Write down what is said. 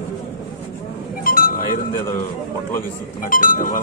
Iron ఏదో పొట్టలోకి ఇస్తున్నట్టు.